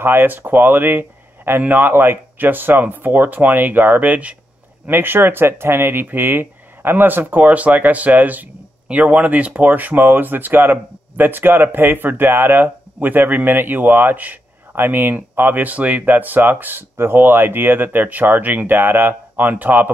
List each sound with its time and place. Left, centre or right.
0.0 s speech: right
4.8 s speech: right